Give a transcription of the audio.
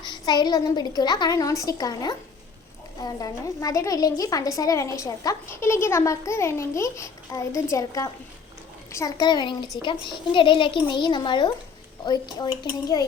സൈഡിലൊന്നും പിടിക്കില്ല, കാരണം നോൺ സ്റ്റിക്കാണ്, അതുകൊണ്ടാണ്. മധുരം ഇല്ലെങ്കിൽ പഞ്ചസാര വേണമെങ്കിൽ ചേർക്കാം, ഇല്ലെങ്കിൽ നമുക്ക് വേണമെങ്കിൽ ഇതും ചേർക്കാം, ശർക്കര വേണമെങ്കിൽ ചേർക്കാം. ഇതിന്റെ ഇടയിലേക്ക് നെയ്യ് നമ്മൾ ഒഴിക്കണമെങ്കിൽ.